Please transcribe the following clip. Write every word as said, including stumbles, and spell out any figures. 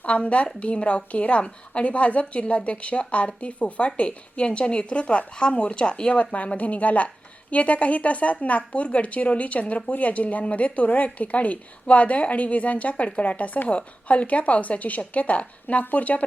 आमदार भीमराव केराम आणि भाजप जिल्हाध्यक्ष आरती फुफाटे यांच्या नेतृत्वात हा मोर्चा यवतमाळमध्ये निघाला. येत्या काही तासात नागपूर, गडचिरोली, चंद्रपूर या जिल्ह्यांमध्ये तुरळक ठिकाणी वादळ आणि विजांच्या कडकडाटासह हलक्या पावसाची शक्यता नागपूरच्या.